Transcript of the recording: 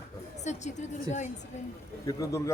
Sir, Chitradurga incident. Chitradurga.